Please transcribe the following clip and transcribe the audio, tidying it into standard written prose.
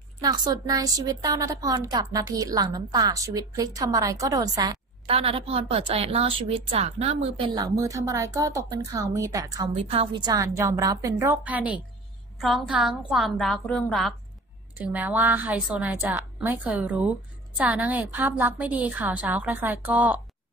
หนักสุดในชีวิตแต้วณฐพรกับนาทีหลั่งน้ำตาชีวิตพลิกทำอะไรก็โดนแซะแต้วณฐพรเปิดใจเล่าชีวิตจากหน้ามือเป็นหลังมือทำอะไรก็ตกเป็นข่าวมีแต่คำวิพากษ์วิจารณ์ยอมรับเป็นโรคแพนิค พร้อมทั้งความรักเรื่องรัก ถึงแม้ว่าไฮโซไนจะไม่เคยรู้จากนางเอกภาพลักษณ์ไม่ดีข่าวเช้าใครๆก็